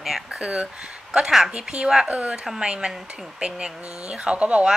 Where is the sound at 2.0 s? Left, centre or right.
Right.